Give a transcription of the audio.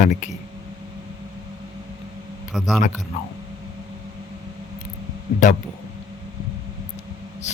దానికి ప్రధాన కారణం డబ్బు.